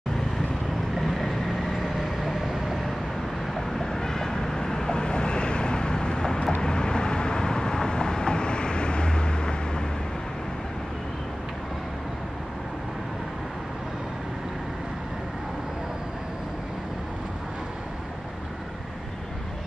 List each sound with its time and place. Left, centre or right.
0.9 s vehicle: centre
3.5 s vehicle: centre